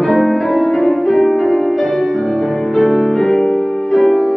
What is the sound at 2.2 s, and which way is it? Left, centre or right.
Music, left.